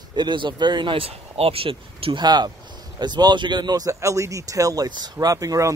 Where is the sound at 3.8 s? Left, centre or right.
Right.